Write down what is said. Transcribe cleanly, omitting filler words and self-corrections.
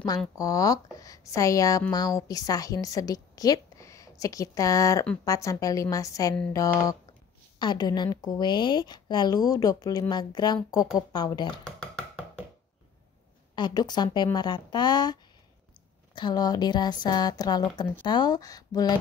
Mangkok, saya mau pisahin sedikit, sekitar 4-5 sendok adonan kue, lalu 25 gram cocoa powder. Aduk sampai merata. Kalau dirasa terlalu kental, boleh.